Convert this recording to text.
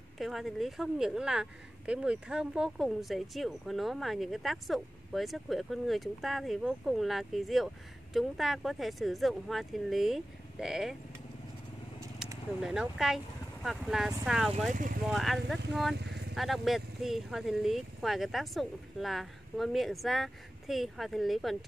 Cây hoa thiên lý không những là cái mùi thơm vô cùng dễ chịu của nó mà những cái tác dụng với sức khỏe con người chúng ta thì vô cùng là kỳ diệu. Chúng ta có thể sử dụng hoa thiên lý để dùng để nấu canh hoặc là xào với thịt bò ăn rất ngon. Đặc biệt thì hoa thiên lý ngoài cái tác dụng là ngon miệng ra thì hoa thiên lý còn